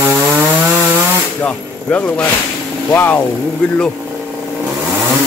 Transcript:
Rồi, rớt luôn anh. Wow, ngung kinh luôn.